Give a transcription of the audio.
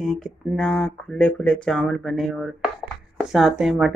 कितना खुले खुले चावल बने और साथ में मटर।